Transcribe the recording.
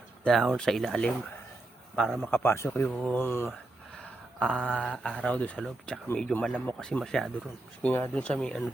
Dahon sa ilalim para makapasok yung araw doon sa loob. Tsaka medyo malamok kasi masyado ron. Maski nga doon sa may ano.